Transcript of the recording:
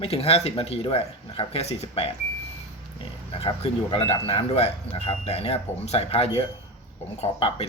ไม่ถึง 50 นาทีด้วยนะครับ แค่ 48 นี่นะครับ ขึ้นอยู่กับระดับน้ำด้วยนะครับ แต่อันเนี้ยผมใส่ผ้าเยอะ ผมขอปรับเป็น